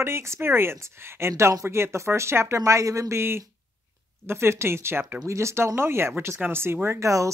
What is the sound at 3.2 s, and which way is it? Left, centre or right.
Speech, right.